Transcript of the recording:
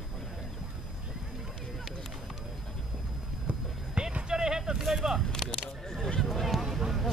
Szét cserélhet az irányba!